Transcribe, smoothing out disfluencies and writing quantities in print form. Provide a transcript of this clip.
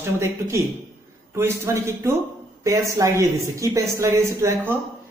মধ্যে একটু কি টুইস্ট মানে কি একটু প্যাচ লাগিয়ে দিছে। কি প্যাচ লাগিয়ে দিছে একটু দেখো।